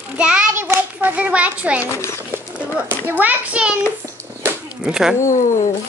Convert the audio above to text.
Daddy, wait for the directions. The directions. Okay. Ooh.